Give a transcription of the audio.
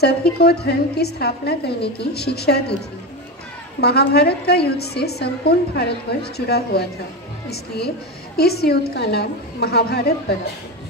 सभी को धर्म की स्थापना करने की शिक्षा दी थी। महाभारत का युद्ध से संपूर्ण भारतवर्ष जुड़ा हुआ था, इसलिए इस युद्ध का नाम महाभारत पड़ा।